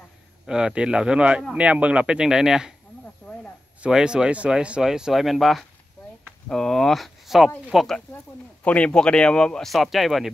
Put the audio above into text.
เออ ติดแล้ว เพิ่นว่าแนมเบิ่งแล้วเป็นจั่งใดแหน่ มันก็สวยแล้ว สวย สวย สวย สวย สวยแม่นบ่ สวย อ๋อ ชอบพวก สวยกว่านี้ พวกนี้ พวกกระเดียว่าชอบใจบ่นี่